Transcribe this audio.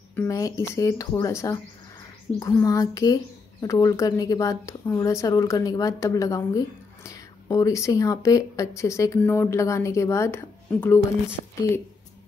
मैं इसे थोड़ा सा घुमा के रोल करने के बाद, थोड़ा सा रोल करने के बाद तब लगाऊंगी। और इसे यहाँ पे अच्छे से एक नोड लगाने के बाद ग्लू गन्स की।